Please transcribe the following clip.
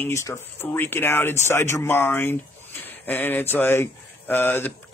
You start freaking out inside your mind. And it's like the